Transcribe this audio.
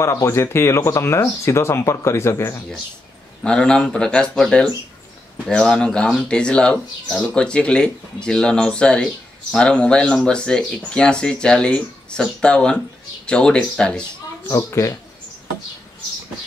આપો, જેથી એ લોકો તમને સીધો સંપર્ક કરી શકે. યસ, મારું નામ પ્રકાશ પટેલ, રહેવાનું ગામ તેજલાવ, તાલુકો ચીખલી, જિલ્લો નવસારી. મારો મોબાઈલ નંબર છે 8140571441. ઓકે.